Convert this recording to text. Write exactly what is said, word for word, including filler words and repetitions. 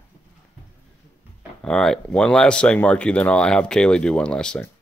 All right, one last thing, Marky, then I'll have Kaylee do one last thing.